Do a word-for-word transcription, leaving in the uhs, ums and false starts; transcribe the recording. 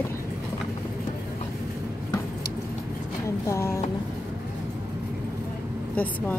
And then this one.